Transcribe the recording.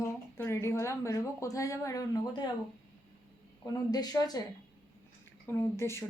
তো রেডি হলাম, বেরোবো। কোথায় যাবো? আর অন্য কোথায় যাবো? কোনো উদ্দেশ্য আছে? কোনো উদ্দেশ্য।